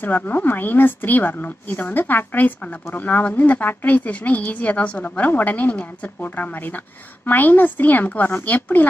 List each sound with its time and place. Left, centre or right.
0.0 s a woman's voice: left